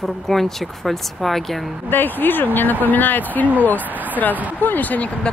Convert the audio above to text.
Фургончик Volkswagen. Когда их вижу, мне напоминает фильм Lost сразу. Помнишь, они когда